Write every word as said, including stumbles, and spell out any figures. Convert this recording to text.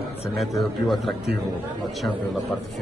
Se mette più attrattivo la Champions, la parte.